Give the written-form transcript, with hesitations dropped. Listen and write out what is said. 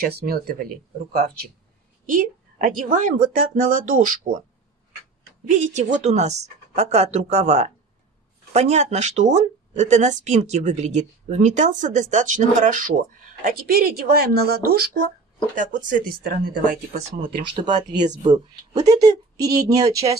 Сейчас сметывали рукавчик. И одеваем вот так на ладошку. Видите, вот у нас окат рукава. Понятно, что он, это на спинке выглядит, вметался достаточно хорошо. А теперь одеваем на ладошку. Так, вот с этой стороны давайте посмотрим, чтобы отвес был. Вот это передняя часть.